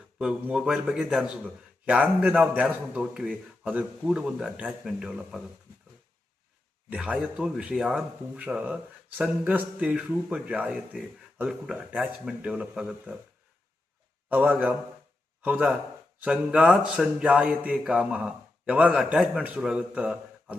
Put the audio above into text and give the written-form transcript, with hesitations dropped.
Mobile ಬಗ್ಗೆ ಧ್ಯಾನಿಸೋದು. ಹ್ಯಾಂಗೆ ನಾವು ಧ್ಯಾನಿಸ್ಕೊಂತ ಹೋಗ್ತೀವಿ, ಅದ್ರ ಕೂಡ ಒಂದು ಅಟ್ಯಾಚ್ಮೆಂಟ್ ಡೆವಲಪ್ ಆಗುತ್ತಂತ. ಧ್ಯಾಯತೋ ವಿಷಯಾನ್ ಪುಂಸ ಸಂಗಸ್ತೇಷೂಪಜಾಯತೆ, ಅದ್ರ ಕೂಡ ಅಟ್ಯಾಚ್ಮೆಂಟ್ ಡೆವಲಪ್ ಆಗುತ್ತೆ ಅವಾಗ. ಹೌದಾ? ಸಂಗಾತ್ ಸಂಜಾಯತೆ ಕಾಮಃ. ಯಾವಾಗ ಅಟ್ಯಾಚ್ಮೆಂಟ್ ಶುರು ಆಗುತ್ತಾ.